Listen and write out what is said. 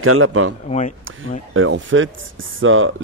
Qu'un lapin. Oui. Et en fait, ça,